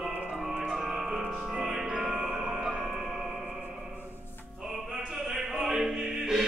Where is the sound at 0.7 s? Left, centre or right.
Centre.